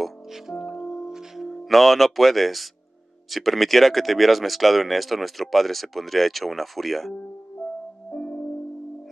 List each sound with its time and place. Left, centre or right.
0.0 s music: centre
3.3 s speech: centre
8.1 s music: left